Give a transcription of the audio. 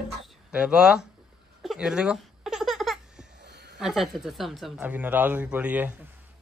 तैबा, इधर देखो। अच्छा, सम सम। अभी नाराज हुई पड़ी है।